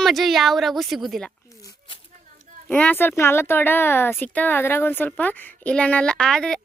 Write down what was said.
ಮಜಾ ಯಾವ ಊರಾಗೂ ಸಿಗುದಿಲ್ಲ. ಸ್ವಲ್ಪ ನಲ್ಲ ತೋಡ ಸಿಗ್ತದ, ಅದ್ರಾಗ ಒಂದು ಸ್ವಲ್ಪ ಇಲ್ಲ ನಲ್ಲ ಆದ್ರೆ.